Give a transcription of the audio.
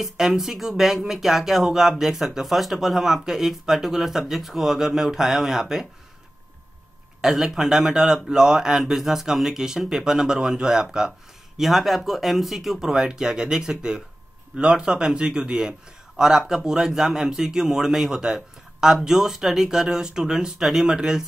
इस MCQ bank में क्या क्या होगा आप देख सकते हो। First of all हम आपका एक पर्टिकुलर सब्जेक्ट को अगर मैं उठाया हूँ यहाँ पे as like fundamental of law and business communication paper number 1 जो है आपका, यहाँ पे आपको एमसीक्यू प्रोवाइड किया गया, देख सकते हो lots of MCQ दिए और आपका पूरा exam MCQ mode में ही होता है। आप जो स्टडी कर रहे हो student, study material.